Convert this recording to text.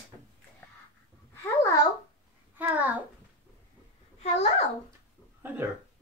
Hello. Hello. Hello. Hi there.